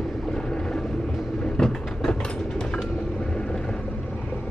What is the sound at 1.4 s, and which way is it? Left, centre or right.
Vehicle, left.